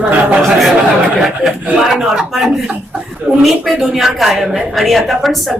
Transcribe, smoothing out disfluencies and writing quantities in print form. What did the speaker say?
Why not? पण उम्मीद पे दुनिया कायम आहे आणि आता पण.